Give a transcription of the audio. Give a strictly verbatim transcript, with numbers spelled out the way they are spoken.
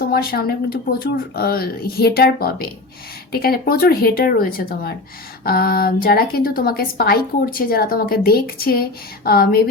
তোমার সামনে কিন্তু প্রচুর হেটার পাবে, ঠিক আছে? প্রচুর হেটার রয়েছে তোমার, যারা কিন্তু তোমাকে স্পাই করছে, যারা তোমাকে দেখছে, মেবি।